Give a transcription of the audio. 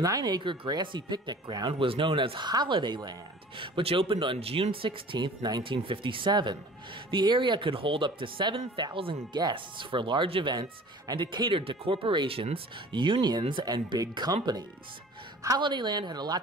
The 9-acre grassy picnic ground was known as Holidayland, which opened on June 16, 1957. The area could hold up to 7,000 guests for large events, and it catered to corporations, unions, and big companies. Holidayland had a lot